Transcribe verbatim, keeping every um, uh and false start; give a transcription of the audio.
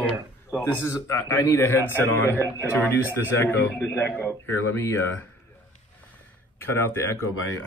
This is, I need a headset on to reduce this echo. Here, let me uh, cut out the echo by